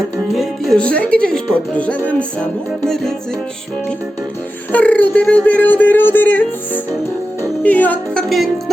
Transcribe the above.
Nie wie, że gdzieś pod drzewem samotny rydzyk śpi. Rudy, rudy, rudy, rudy rydz, jaka piękna.